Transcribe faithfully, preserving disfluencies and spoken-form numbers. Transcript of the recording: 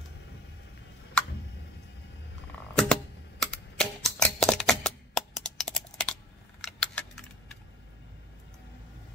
(no speech)